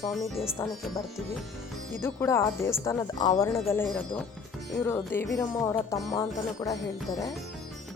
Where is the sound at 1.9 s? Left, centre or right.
Centre.